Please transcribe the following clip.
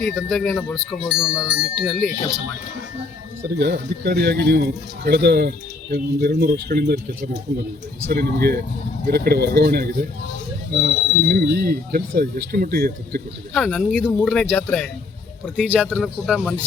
ತಂತ್ರಜ್ಞಾನ ಬಳಸ್ಕೋಬೋದು ಅನ್ನೋ ನಿಟ್ಟಿನಲ್ಲಿ ಕೆಲಸ ಮಾಡ್ತೀವಿ. ಸರ್, ಈಗ ಅಧಿಕಾರಿಯಾಗಿ ನೀವು ಕಳೆದ ಒಂದು 2-3 ವರ್ಷಗಳಿಂದ ಕೆಲಸ ಮಾಡ್ಕೊಂಡು ಬಂದಿದ್ದೀರಿ. ಈ ಸರಿ ನಿಮಗೆ ಬೇರೆ ಕಡೆ ವರ್ಗಾವಣೆ ಆಗಿದೆ. ನಿಮ್ಗೆ ಈ ಕೆಲಸ ಎಷ್ಟು ಮಟ್ಟಿಗೆ ತೃಪ್ತಿ ಕೊಟ್ಟಿದೆ? ನನಗಿದು ಮೂರನೇ ಜಾತ್ರೆ. ಪ್ರತಿ ಜಾತ್ರೆನೂ ಕೂಡ ಮನಸ್ಸಿಗೆ.